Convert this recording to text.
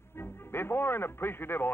Before an appreciative